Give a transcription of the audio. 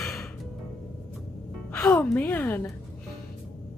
Oh man.